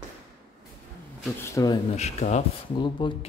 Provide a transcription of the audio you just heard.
Тут встроенный шкаф глубокий.